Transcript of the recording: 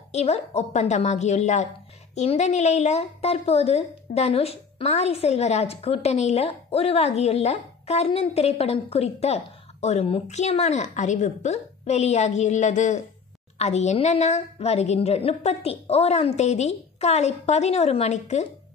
இவர் ஒப்பந்தமாகியுள்ளார். இந்த நிலையில தற்போது தனுஷ் மாரி செல்வராஜ் கூட்டணியில உருவாகியுள்ள கர்ணன் திரைப்படம் குறித்த ஒரு முக்கியமான அறிவிப்பு வெளியாகியுள்ளது. அது என்னன்னா, வருகின்ற 31ஆம் தேதி காலை 11 மணிக்கு.